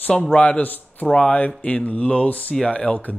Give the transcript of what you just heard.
Some riders thrive in low CIL conditions.